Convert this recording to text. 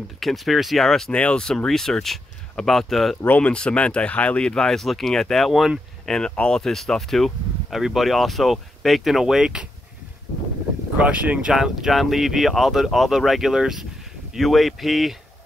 Conspiracy RS nails some research about the Roman cement. I highly advise looking at that one and all of his stuff too. Everybody also, Baked and Awake, Crushing, John Levy, all the regulars, UAP.